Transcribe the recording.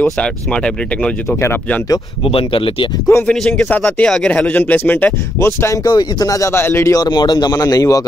वो smart hybrid technology तो खैर आप जानते हो वो बंद कर लेती है। क्रोम फिनिशिंग के साथ आती है, अगर हेलोजन प्लेसमेंट है। उस टाइम को इतना ज़्यादा एलईडी और मॉडर्न जमाना नहीं हुआ।